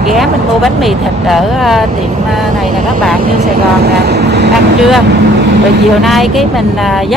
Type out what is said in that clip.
Ghé mình mua bánh mì thịt ở tiệm này nè các bạn, như Sài Gòn nè, ăn trưa. Rồi chiều nay cái mình dắt.